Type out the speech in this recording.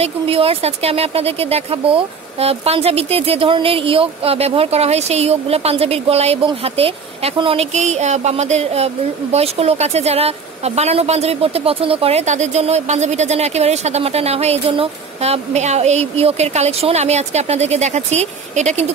আলাইকুম ভিউয়ার্স, আজকে আমি আপনাদেরকে দেখাবো পাঞ্জাবিতে যে ধরনের ইয়োক ব্যবহার করা হয় সেই ইয়োকগুলো পাঞ্জাবির গলায় এবং হাতে। এখন অনেকেই আমাদের বয়স্ক লোক আছে যারা বানানো পাঞ্জাবি পরতে পছন্দ করে, তাদের জন্য পাঞ্জাবিটা যেন একেবারে সাদামাটা না হয় এই জন্য এই ইয়োকের কালেকশন আমি আজকে আপনাদেরকে দেখাচ্ছি। এটা কিন্তু